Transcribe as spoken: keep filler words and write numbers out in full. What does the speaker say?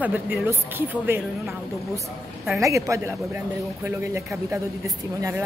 Per dire lo schifo vero in un autobus, ma non è che poi te la puoi prendere con quello che gli è capitato di testimoniare la